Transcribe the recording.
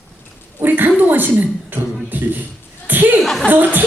우리 강동원 씨는? 저는 T. T! 너 T.